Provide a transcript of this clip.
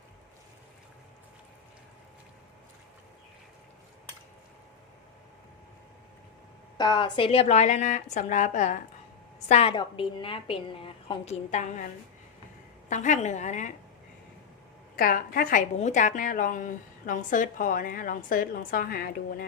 ก็เสร็จเรียบร้อยแล้วนะ สำหรับ ซ่าดอกดินนะ เป๋นของกิ๋นตางภาคเหนือนะ ก็ถ้าใผบ่ฮู้จักนะ ลองเสิร์ชผ่อนะ ลองเสิร์ช ลองเซาะหาดูนะ